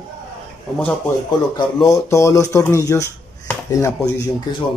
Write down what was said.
Vamos a poder colocarlo todos los tornillos en la posición que son.